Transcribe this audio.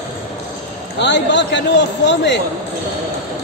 Hai, bă, că nu o foame!